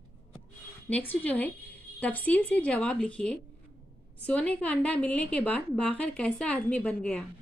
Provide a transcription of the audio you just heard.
Next जो है, तफसील से जवाब लिखिए। सोने का अंडा मिलने के बाद बाकर कैसा आदमी बन गया?